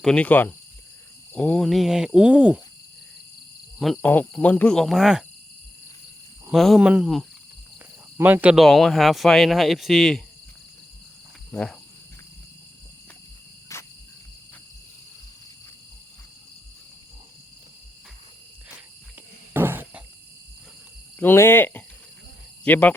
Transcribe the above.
ตัวนี้ก่อน โอ้ นี่ไง อู้ มันเพิ่งออกมา มันกระดองมาหาไฟนะฮะ FC นะ ลุงนี้ เก็บบัก